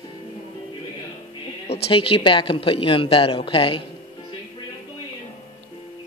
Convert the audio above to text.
We'll take you back and put you in bed, okay?